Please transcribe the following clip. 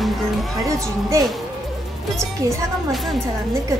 만든 발효주인데 솔직히 사과 맛은 잘 안 느껴져요.